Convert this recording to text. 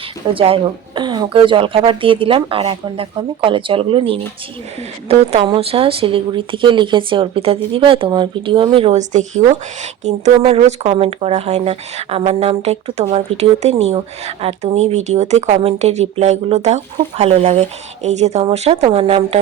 তো যাই হোক, ওকে জলখাবার দিয়ে দিলাম। আর এখন দেখো আমি কলের জলগুলো নিয়ে নিচ্ছি। তো তমসা শিলিগুড়ি থেকে লিখেছে, অর্পিতা দিদিভাই তোমার ভিডিও আমি রোজ দেখিও, কিন্তু আমার রোজ কমেন্ট করা হয় না। আমার নামটা একটু তোমার ভিডিওতে নিও, আর তুমি ভিডিওতে কমেন্টের রিপ্লাইগুলো দাও, খুব ভালো লাগে। এই যে তমসা, তোমার নামটা।